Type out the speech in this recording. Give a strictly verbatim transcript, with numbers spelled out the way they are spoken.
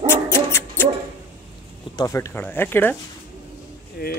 कुत्ता फिट खड़ा है। केड़ा?